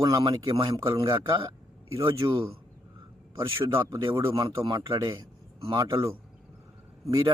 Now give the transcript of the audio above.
నామానికి మహిమ కలుగుగాక. ఈరోజు పరిశుద్ధాత్మ దేవుడు మనతో మాట్లాడే మాటలు.